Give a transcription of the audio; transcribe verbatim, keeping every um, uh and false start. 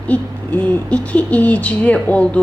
İki iyicili olduğu.